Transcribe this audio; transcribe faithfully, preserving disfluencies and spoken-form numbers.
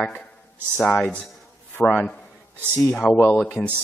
Sides, front, see how well it can